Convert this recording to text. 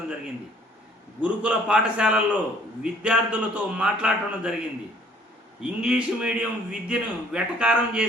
జరిగింది. గురుకుల పాఠశాలల్లో విద్యార్థులతో మాట్లాడటం జరిగింది. ఇంగ్లీషు మీడియం విద్యను వెటకారం చేసి.